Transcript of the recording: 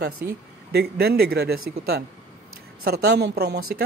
Dan degradasi hutan, serta mempromosikan.